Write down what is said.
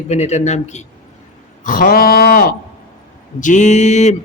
লিখবেন, এটার নাম কি? খ, জিম।